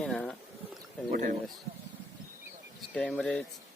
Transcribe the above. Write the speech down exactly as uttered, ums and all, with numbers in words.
ना स्टेमरेज.